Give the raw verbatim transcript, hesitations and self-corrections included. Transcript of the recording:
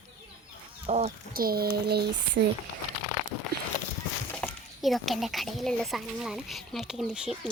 Okay, lace, ഇതൊക്കെ എന്റെ കടയിലുള്ള സാധനങ്ങളാണ്. നിങ്ങൾക്ക്.